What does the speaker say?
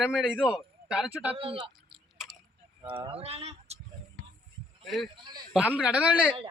Pyramid ಇದು parachute. ನಮ್ದು ಗಡನಹಳ್ಳಿ.